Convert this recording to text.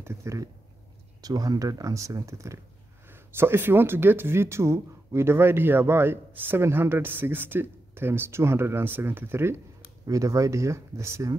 3, 273. So if you want to get V2, we divide here by 760 times 273. We divide here the same.